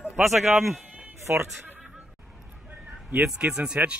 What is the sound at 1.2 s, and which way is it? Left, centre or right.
Speech, right.